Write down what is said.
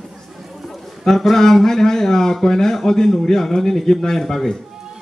Tarpore ang haino hai koinai Odin Nungri ang no nini gift nai bagwi.